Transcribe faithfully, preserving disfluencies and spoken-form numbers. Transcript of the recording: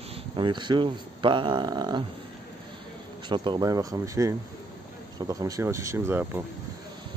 המחשוב, פעם, שנות ארבעים וחמישים, שנות ה-חמישים וה-שישים זה היה פה.